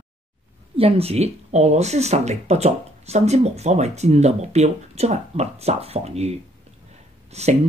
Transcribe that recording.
因此，俄羅斯實力不足，甚至無法為戰略目標進行密集防禦。成。